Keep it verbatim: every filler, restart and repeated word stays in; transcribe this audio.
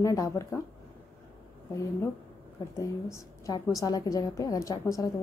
है डाबर का, वही हम लोग करते हैं यूज़ चाट मसाला की जगह पे। अगर चाट मसाला तो।